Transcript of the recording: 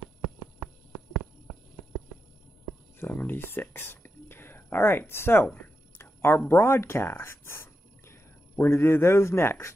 76. All right, so our broadcasts, we're going to do those next.